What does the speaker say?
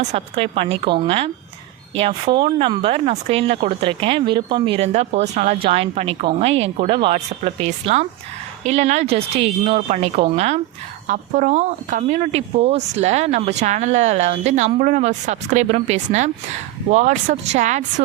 Subscribe பண்ணிக்கோங்க. என் phone number நான் ஸ்க்ரீனில் கொடுத்துருக்கேன். விருப்பம் இருந்தால் பர்சனலாக ஜாயின் பண்ணிக்கோங்க. என் கூட வாட்ஸ்அப்பில் பேசலாம். இல்லைனாலும் ஜஸ்ட்டு இக்னோர் பண்ணிக்கோங்க. அப்புறம் கம்யூனிட்டி போஸ்ட்டில் நம்ம சேனலில் வந்து நம்மளும் நம்ம சப்ஸ்கிரைபரும் பேசின வாட்ஸ்அப் சேட்ஸ்.